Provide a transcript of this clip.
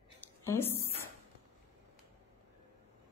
S.